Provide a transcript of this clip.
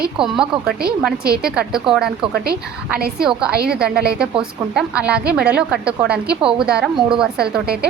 కొమ్మకొకటి, మన చేతి కట్టుకోవడానికి ఒకటి అనేసి ఒక 5 దండలు అయితే పోసుకుంటాం. అలాగే మెడలో కట్టుకోవడానికి పోగుదారం 3 వరుసలతోటి అయితే.